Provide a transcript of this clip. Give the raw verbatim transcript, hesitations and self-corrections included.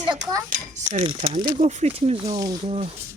Sarı bir tane de gofretimiz oldu.